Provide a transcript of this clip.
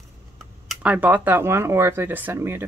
I bought that one or if they just sent me a